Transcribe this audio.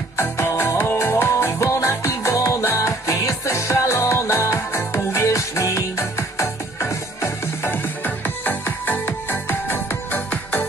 O, Iwona, Iwona, ty jesteś szalona, uwierz mi.